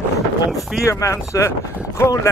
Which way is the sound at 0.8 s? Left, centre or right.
Left.